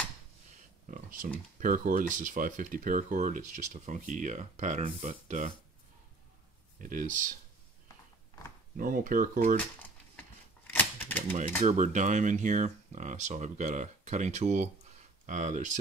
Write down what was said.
Some paracord. This is 550 paracord. It's just a funky pattern, but it is normal paracord. Got my Gerber diamond here, so I've got a cutting tool. There's